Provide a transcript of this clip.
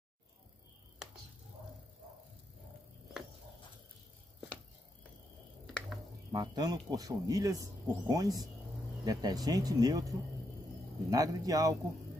Matando cochonilhas, purgões, detergente neutro, vinagre de álcool.